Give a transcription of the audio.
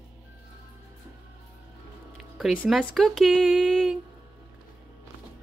Christmas cooking.